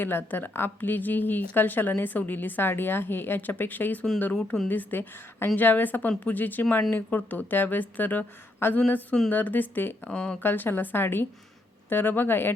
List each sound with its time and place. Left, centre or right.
0.0 s a woman's voice: left
4.4 s a woman's voice: centre
4.7 s a woman's voice: left